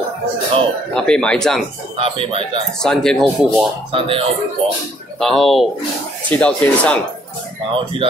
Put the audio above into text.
死后，他被埋葬，他被埋葬， 3天后复活， 3天后复活，然后去到天上，然后去到。